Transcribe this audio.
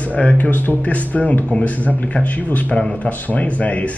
Que eu estou testando, como esses aplicativos para anotações, né?